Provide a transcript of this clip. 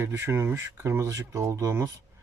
Düşünülmüş. Kırmızı ışıkta olduğumuz.